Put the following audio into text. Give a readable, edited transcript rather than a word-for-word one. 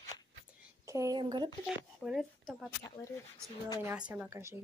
Okay, I'm gonna dump out the cat litter. It's really nasty. I'm not gonna show you.